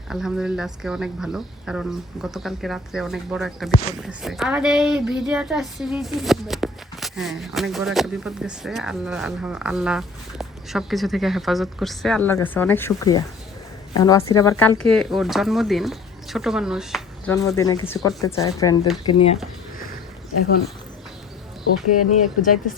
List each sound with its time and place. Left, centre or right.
0.1 s speech: centre
21.8 s speech: left